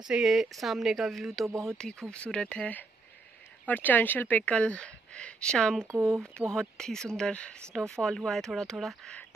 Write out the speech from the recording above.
से ये सामने का व्यू तो बहुत ही खूबसूरत है। और चांशल पे कल शाम को बहुत ही सुंदर स्नोफॉल हुआ है थोड़ा थोड़ा।